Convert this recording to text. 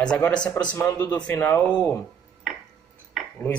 Mas agora se aproximando do final, Luiz.